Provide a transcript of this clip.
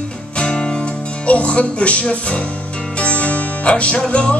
אוכל בשפע, השלום.